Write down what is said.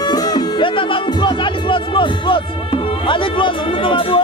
यता बाबु क्लोज, अलिक close close close, अलिक क्लोज हुनु त बाबु।